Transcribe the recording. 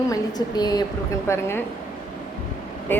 மல்லி சட்னி எப்படி இருக்குன்னு பாருங்கள்.